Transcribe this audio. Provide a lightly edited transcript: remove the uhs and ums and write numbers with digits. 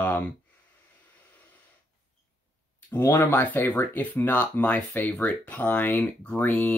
One of my favorite, if not my favorite, pine green.